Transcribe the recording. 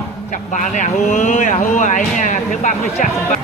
ចាប់បាននេះអាហួយអាហួយឯងធ្វើបាបមនុស្សចាស់សម្បត្តិ។